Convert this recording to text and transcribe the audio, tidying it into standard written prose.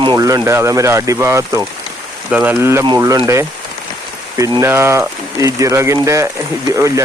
മുള്ളുണ്ട്. അതേമാതിരി അടിഭാഗത്തും ഇതാ നല്ല മുള്ളുണ്ട്. പിന്നെ ഈ ചിറകിന്റെ.